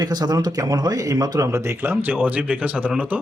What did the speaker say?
রেখা সাধারণত কেমন হয়? এইমাত্র আমরা দেখলাম যে অজীব রেখা সাধারণত